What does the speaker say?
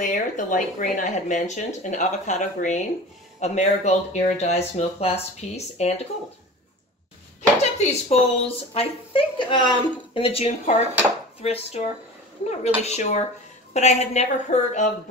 There, the light green I had mentioned, an avocado green, a marigold iridized milk glass piece, and a gold. Picked up these bowls, I think in the June Park thrift store. I'm not really sure, but I had never heard of